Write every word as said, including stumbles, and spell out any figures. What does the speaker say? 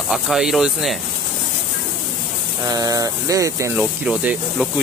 赤い色ですね。えー、れいてんろくキロでろく。